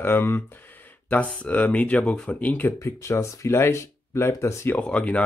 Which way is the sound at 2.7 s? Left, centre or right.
Left.